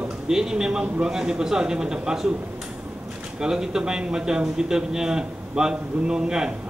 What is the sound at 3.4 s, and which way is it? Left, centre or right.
A man's voice, centre.